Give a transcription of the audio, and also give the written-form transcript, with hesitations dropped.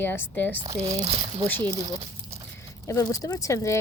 আস্তে আস্তে বসিয়ে দিব। এবার বুঝতে পারছেন যে।